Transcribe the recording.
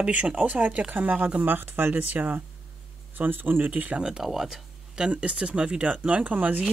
Habe ich schon außerhalb der Kamera gemacht, weil das ja sonst unnötig lange dauert. Dann ist es mal wieder 9,7.